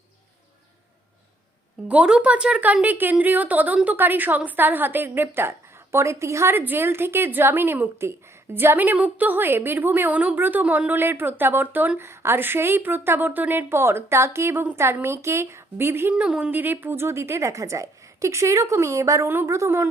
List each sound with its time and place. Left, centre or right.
1.9 s a woman's voice: centre; by 6.5 s right
6.5 s a woman's voice: right
11.9 s a woman's voice: right
13.7 s a woman's voice: right
16.1 s a woman's voice: centre
16.5 s a woman's voice: right